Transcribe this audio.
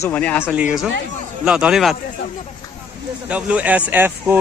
भन्ने आशा लिएको छु। ल धन्यवाद। WSF को।